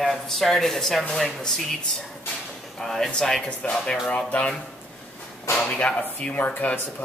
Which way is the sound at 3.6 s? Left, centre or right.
Left.